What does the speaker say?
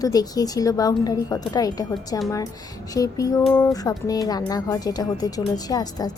দেখিয়েছিল বাউন্ডারি কতটা। এটা হচ্ছে আমার সেই প্রিয় স্বপ্নের রান্নাঘর, যেটা হতে চলেছে আস্তে আস্তে।